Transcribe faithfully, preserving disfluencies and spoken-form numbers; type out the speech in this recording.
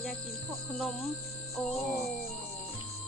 อยากกินขนม โอ้